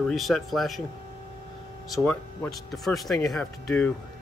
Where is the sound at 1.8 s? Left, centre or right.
Centre.